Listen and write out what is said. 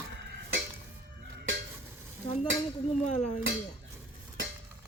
சந்தனமும் குங்குமம் அதில் வைங்க.